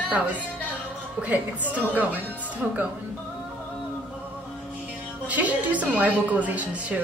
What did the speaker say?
That was okay, it's still going, it's still going. She should do some live vocalizations too.